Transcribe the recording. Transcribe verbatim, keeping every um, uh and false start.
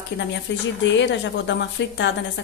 Aqui na minha frigideira, já vou dar uma fritada nessa